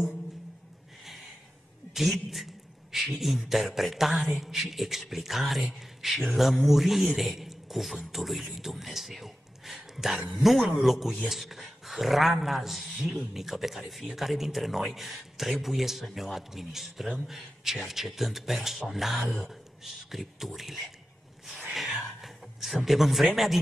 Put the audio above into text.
Ghid și interpretare și explicare și lămurire cuvântului lui Dumnezeu. Dar nu înlocuiesc hrana zilnică pe care fiecare dintre noi trebuie să ne o administrăm cercetând personal Scripturile. Suntem în vremea din